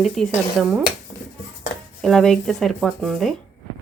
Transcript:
తీసేద్దాము. ఇలా వేగితే సరిపోతుంది.